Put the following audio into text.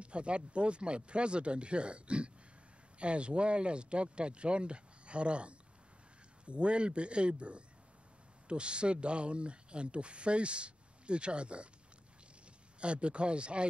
That both my president here, as well as Dr. John Garang, will be able to sit down and to face each other, because I